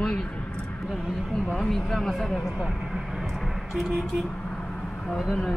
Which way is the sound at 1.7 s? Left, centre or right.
Centre.